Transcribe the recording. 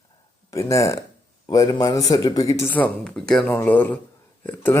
പിന്നെ വരുമാന സർട്ടിഫിക്കറ്റ് സമർപ്പിക്കാനുള്ളവർ എത്ര.